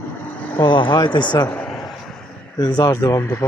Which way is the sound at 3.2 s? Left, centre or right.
Left.